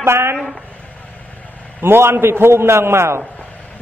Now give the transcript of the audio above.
បានមន់ពីភូមិនឹងមក។